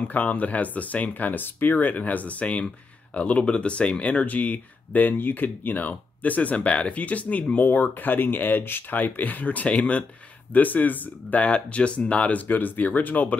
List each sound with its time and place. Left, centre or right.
0.1 s speech: left